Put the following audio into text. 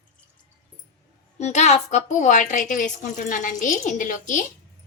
ఇంకా half cup water అయితే వేసుకుంటున్నానండి ఇందులోకి.